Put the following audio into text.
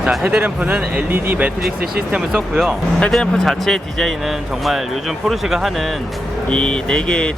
자, 헤드램프는 LED 매트릭스 시스템을 썼고요. 헤드램프 자체의 디자인은 정말 요즘 포르쉐가 하는 이 4개의